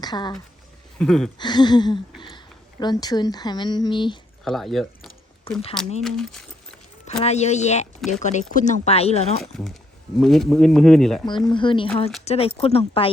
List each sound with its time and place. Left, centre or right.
0.0 s speech: centre
0.9 s speech: centre
1.4 s speech: centre
4.4 s a sound: centre
6.0 s speech: centre
7.3 s speech: left
9.5 s speech: centre
11.3 s speech: centre